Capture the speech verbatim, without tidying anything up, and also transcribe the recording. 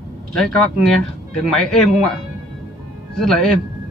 Đấy, các bác nghe tiếng máy êm không ạ? Rất là êm.